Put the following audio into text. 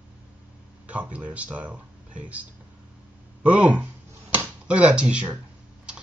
Copy layer style, paste. Boom! Look at that t-shirt.